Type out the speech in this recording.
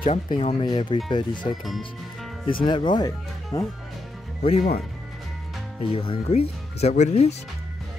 Jumping on me every 30 seconds. Isn't that right? Huh? What do you want? Are you hungry? Is that what it is?